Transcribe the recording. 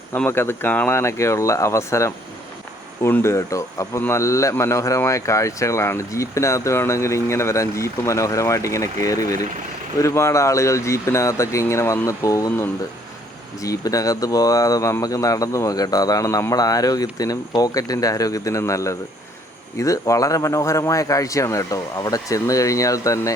നമുക്കത് കാണാനൊക്കെയുള്ള അവസരം ഉണ്ട് കേട്ടോ. അപ്പം നല്ല മനോഹരമായ കാഴ്ചകളാണ്. ജീപ്പിനകത്ത് വേണമെങ്കിൽ ഇങ്ങനെ വരാം. ജീപ്പ് മനോഹരമായിട്ട് ഇങ്ങനെ കയറി വരും. ഒരുപാട് ആളുകൾ ജീപ്പിനകത്തൊക്കെ ഇങ്ങനെ വന്ന് പോകുന്നുണ്ട്. ജീപ്പിനകത്ത് പോകാതെ നമുക്ക് നടന്നു പോകാം കേട്ടോ. അതാണ് നമ്മുടെ ആരോഗ്യത്തിനും പോക്കറ്റിന്റെ ആരോഗ്യത്തിനും നല്ലത്. ഇത് വളരെ മനോഹരമായ കാഴ്ചയാണ് കേട്ടോ. അവിടെ ചെന്ന് കഴിഞ്ഞാൽ തന്നെ.